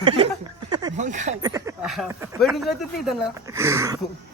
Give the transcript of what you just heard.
मग काय, भेटून जातच नाही त्यांना.